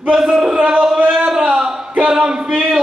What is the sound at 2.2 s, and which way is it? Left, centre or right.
Speech, centre.